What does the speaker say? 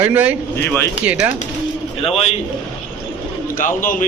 ভাই। জি ভাই। কি এটা? এটা ভাই কালদম।